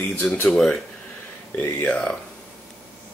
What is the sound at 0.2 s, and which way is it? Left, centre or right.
Speech, left.